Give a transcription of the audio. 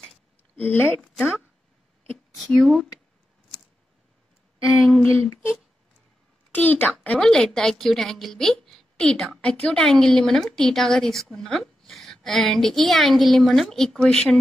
Let the acute angle be theta. Let the acute angle be theta. Acute యాంగిల్ని మనం టీటాగా తీసుకున్నాం and ఈ యాంగిల్ని మనం equation